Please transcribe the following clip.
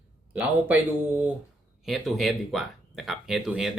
เราไปดู head to head ดีกว่านะครับ head to head.